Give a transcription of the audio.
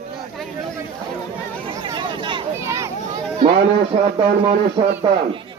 মানুষ সাবধান, মানুষ সাবধান।